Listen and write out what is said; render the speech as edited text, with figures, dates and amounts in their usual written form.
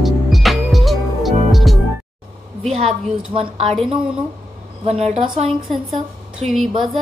We have used one Arduino Uno, one ultrasonic sensor, 3V buzzer.